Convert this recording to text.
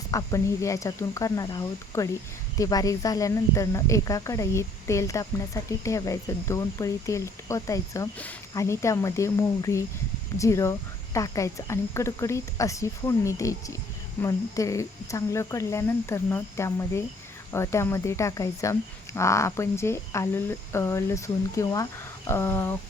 आपण ही याच्यातून करणार आहोत कढी. ते बारीक झाल्यानंतरनं एका कढईत तेल तापण्यासाठी ठेवायचं. 2 पळी तेल ओतायचं आणि त्यामध्ये मोहरी, जिरं टाकायचं आणि कडकडीत अशी फोडणी द्यायची. मग ते चांगलं कडल्यानंतरनं त्यामध्ये टाकायचं आपण जे आलं लसूण किंवा.